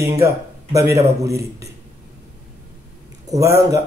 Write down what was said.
Singa babeera baguliridde, kubanga.